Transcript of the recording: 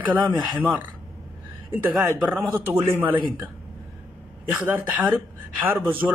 كلام يا حمار. انت قاعد برا ما تقول لي مالك انت يا أخي. دار تحارب، حارب الزول.